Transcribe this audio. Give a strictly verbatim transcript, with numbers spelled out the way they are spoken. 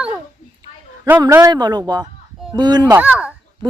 ล่มเลยบ่ลูกบ่บืนบ่